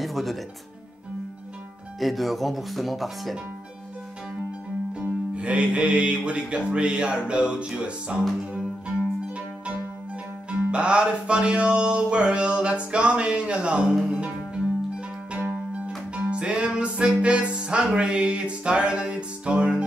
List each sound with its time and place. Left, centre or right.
0.0 s music: centre
2.0 s speech: centre
5.0 s music: right
8.5 s zither: centre
10.5 s music: centre